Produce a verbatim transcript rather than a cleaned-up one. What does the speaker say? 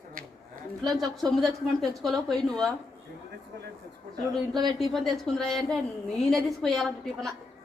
ఇంట్లో నుంచి ఒక సొమ్ము తెచ్చుకోమని తెచ్చుకోలేవు పోయి నువ్వు. చూడు, ఇంట్లో పోయి టిఫిన్ తెచ్చుకుందిరా అంటే నేనే తీసుకుపోయాలంట టిఫిన్.